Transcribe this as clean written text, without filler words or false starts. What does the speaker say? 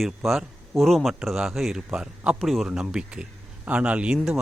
இருப்பார், உருவமற்றதாக இருப்பார். அப்படி ஒரு நம்பிக்கை. ஆனால் இந்து